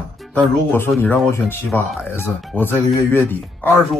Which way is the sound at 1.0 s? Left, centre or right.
Left.